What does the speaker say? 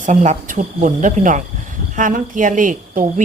สำหรับชุดบนเด้อพี่น้องหานังเทียเลขตัว